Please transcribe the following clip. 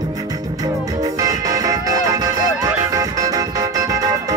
(no speech)